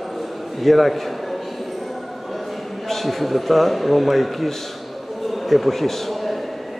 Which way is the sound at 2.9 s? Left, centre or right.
Centre.